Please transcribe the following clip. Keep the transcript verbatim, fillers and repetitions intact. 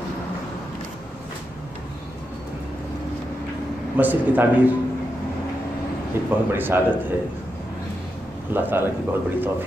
मस्जिद की तामीर एक बहुत बड़ी सादत है, अल्लाह ताला की बहुत बड़ी तौफ़ीक़।